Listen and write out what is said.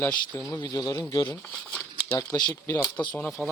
Paylaştığımı videoların görün. Yaklaşık bir hafta sonra falan.